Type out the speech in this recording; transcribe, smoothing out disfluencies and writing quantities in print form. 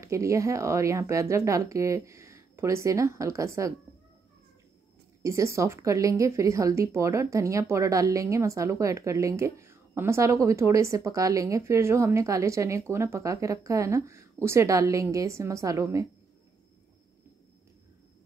के लिया है और यहाँ पे अदरक डाल के थोड़े से ना हल्का सा इसे सॉफ्ट कर लेंगे। फिर हल्दी पाउडर, धनिया पाउडर डाल लेंगे, मसालों को ऐड कर लेंगे और मसालों को भी थोड़े से पका लेंगे। फिर जो हमने काले चने को ना पका के रखा है ना, उसे डाल लेंगे इस मसालों में।